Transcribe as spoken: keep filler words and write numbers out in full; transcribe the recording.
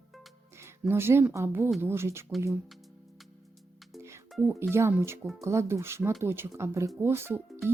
Ножем або ложечкою. У ямочку кладу шматочок абрикосу і